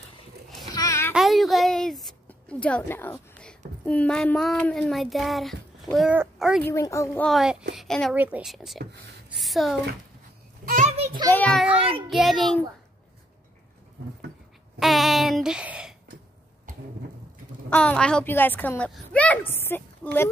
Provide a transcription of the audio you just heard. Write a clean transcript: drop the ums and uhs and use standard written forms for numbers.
As you guys don't know, my mom and my dad were arguing a lot in their relationship. So they are getting, and I hope you guys can lip.